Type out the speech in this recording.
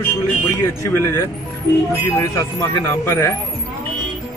Village बड़ी अच्छी village है क्योंकि मेरे सासू माँ के नाम पर है।